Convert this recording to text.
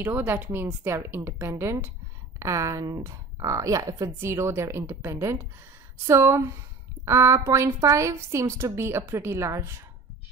That means they're independent, and yeah, if it's 0, they're independent. So 0.5 seems to be a pretty large.